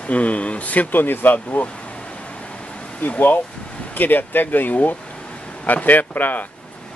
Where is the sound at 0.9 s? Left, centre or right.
Left.